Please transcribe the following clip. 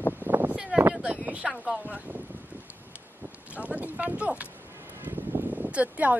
现在就等鱼上钩了，找个地方坐。这钓。